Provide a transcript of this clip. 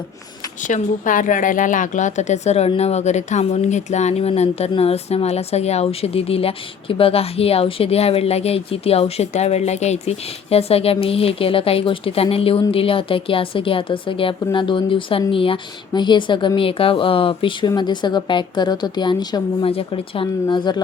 शंभू फार रडायला लागला होता. त्याचं रडणं वगैरे थांबवून घेतलं आणि मग नंतर नर्सने मला सगळ्या औषधी दिल्या की बघा, ही औषधी ह्या वेळेला घ्यायची, ती औषध त्या वेळेला घ्यायची. ह्या सगळ्या मी हे केलं. काही गोष्टी त्याने लिहून दिल्या होत्या की असं घ्या, तसं घ्या, पुन्हा 2 दिवसांनी या. मग हे सगळं मी एका पिशवीमध्ये सगळं पॅक करत होते आणि शंभू माझ्याकडे छान नजर.